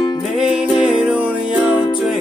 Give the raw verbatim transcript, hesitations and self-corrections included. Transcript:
နေနေတော့ရောက်တွေ့။